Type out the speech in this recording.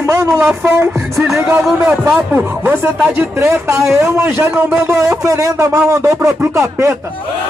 Mano Lafon, se liga no meu papo, você tá de treta. Eu já não mandou oferenda, mas mandou pro capeta.